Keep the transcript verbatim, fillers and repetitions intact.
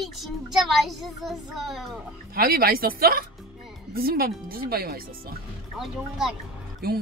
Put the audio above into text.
진짜 맛있었어요. 밥이 맛있었어? 네. 무슨 밥, 무슨 밥이 맛있었어? 어, 용가리. 용.